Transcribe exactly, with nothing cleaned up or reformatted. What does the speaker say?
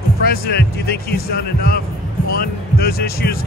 The president, do you think he's done enough on those issues?